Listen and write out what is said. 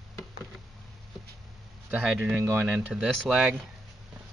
The hydrogen going into this leg.